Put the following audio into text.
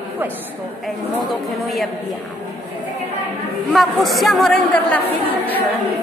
Questo è il modo che noi abbiamo. Ma possiamo renderla felice?